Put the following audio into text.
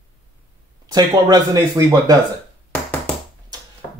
Take what resonates, leave what doesn't.